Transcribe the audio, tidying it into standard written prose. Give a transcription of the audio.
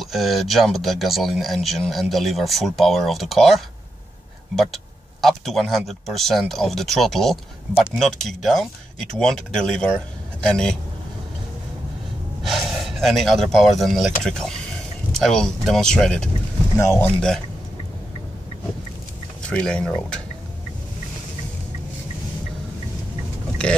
Jump the gasoline engine and deliver full power of the car, but up to 100% of the throttle, but not kick down, it won't deliver any other power than electrical. I will demonstrate it now on the three-lane road. Okay.